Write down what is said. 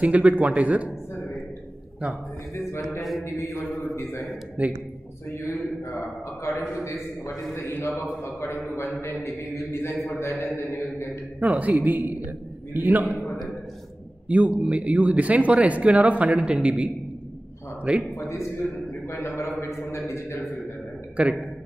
Single bit quantizer. Sir, wait. Ah. If this 110 dB you want to design, right? So you will, according to this, what is the ENOB of according to 110 dB, you will design for that and then you will get. No. See, the you know, for that. You design for an SQNR of 110 dB, right? For this you will require number of bits from the digital filter, right? Correct.